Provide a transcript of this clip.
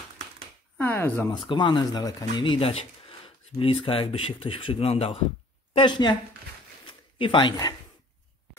A zamaskowane, z daleka nie widać. Z bliska jakby się ktoś przyglądał, też nie. I fajnie.